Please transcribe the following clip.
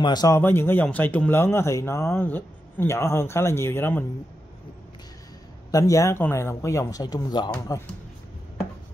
Mà so với những cái dòng size trung lớn á, thì nó nhỏ hơn khá là nhiều, do đó mình đánh giá con này là một cái dòng size trung gọn thôi.